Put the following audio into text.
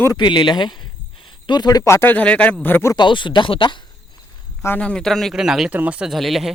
तूर पेरलेली आहे. तूर थोडी पातळ झाली आहे, कारण भरपूर पाऊससुद्धा होता. आणि मित्रांनो, इकडे नागले तर मस्त झालेले आहे.